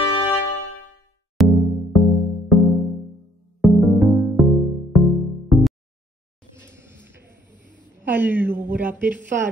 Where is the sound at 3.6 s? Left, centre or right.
Centre.